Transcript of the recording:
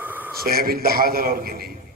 Soybean 10,000वर गेली.